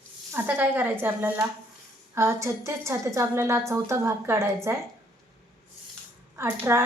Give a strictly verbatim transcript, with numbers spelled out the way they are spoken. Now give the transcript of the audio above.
आता काय करायचं आहे आपल्याला, छत्तीस छातीचा आपल्याला चौथा भाग काढायचा आहे. अठरा.